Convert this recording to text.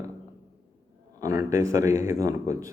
అని అంటే సరే ఏదో అనుకోవచ్చు.